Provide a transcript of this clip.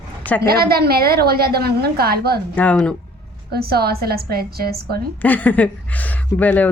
చక్కగా. ఇంకా దాని మీద రోల్ చేద్దాం అనుకున్నాను, కాలిపోతుంది. అవును. కొంచెం సాస్ ఇలా స్ప్రెడ్ చేసుకొని. భలే.